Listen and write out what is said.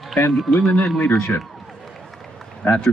And Women in Leadership. After